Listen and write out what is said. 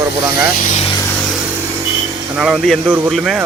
வர போகிறாங்க. அதனால் வந்து எந்த ஒரு பொருளுமே.